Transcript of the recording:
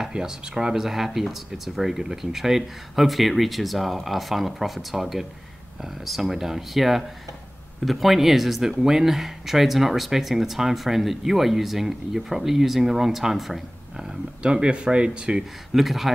Happy, our subscribers are happy. It's a very good looking trade. Hopefully it reaches our final profit target somewhere down here. But the point is that when trades are not respecting the time frame that you are using, you're probably using the wrong time frame. Don't be afraid to look at higher